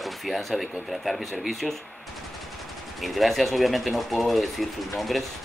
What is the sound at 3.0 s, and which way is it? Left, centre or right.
Speech, centre.